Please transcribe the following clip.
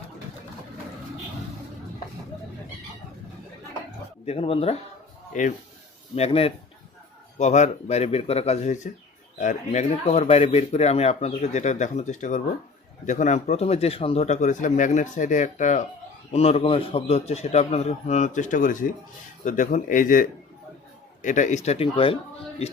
দেখুন বন্ধুরা, এই ম্যাগনেট কভার বাইরে বের করার কাজ হয়েছে। আর ম্যাগনেট কভার বাইরে বের করে আমি আপনাদেরকে যেটা দেখানোর চেষ্টা করব, দেখুন আমি প্রথমে যে সন্দেহটা করেছিলাম ম্যাগনেট সাইডে একটা অন্য রকমের শব্দ হচ্ছে, সেটা আপনাদেরকে শোনানোর চেষ্টা করেছি। তো দেখুন এই যে এটা স্টার্টিং কয়েল।